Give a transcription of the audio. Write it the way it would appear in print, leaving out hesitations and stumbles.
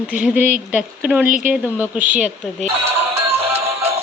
ಅಂತ ಹೇಳಿದ್ರೆ ಡಕ್ ನೋಡಲಿಕ್ಕೆ ತುಂಬ ಖುಷಿ ಆಗ್ತದೆ.